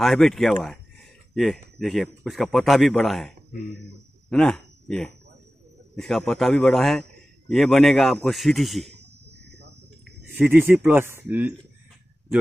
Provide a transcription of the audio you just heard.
Hybrid किया हुआ है। ये देखिए उसका पत्ता भी बड़ा है, है ना, ये इसका पत्ता भी बड़ा है। ये बनेगा आपको CTC plus जो।